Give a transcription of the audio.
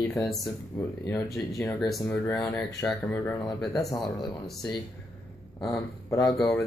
Defense, you know, Gino Grissom moved around, Eric Stracker moved around a little bit. That's all I really want to see. But I'll go over